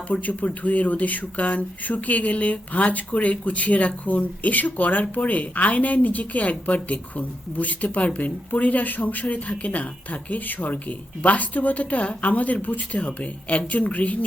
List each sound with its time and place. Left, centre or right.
0.1 s speech: left